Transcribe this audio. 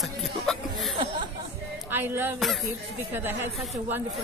I love Egypt because I had such a wonderful